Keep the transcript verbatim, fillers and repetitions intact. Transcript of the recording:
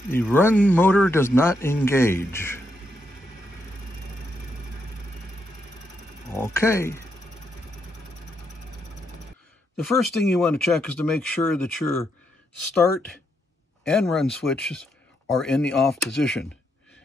The run motor does not engage. Okay. The first thing you want to check is to make sure that your start and run switches are in the off position.